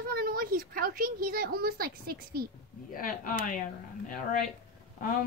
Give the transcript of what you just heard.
Want to know why he's crouching? He's like almost like 6 feet. Yeah, oh yeah, around. All right.